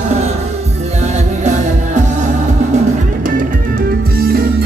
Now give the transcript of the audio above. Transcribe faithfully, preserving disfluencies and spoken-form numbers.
ลาลาลาลา